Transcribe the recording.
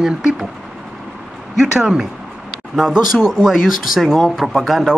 People? You tell me. Now, those who are used to saying, oh, propaganda,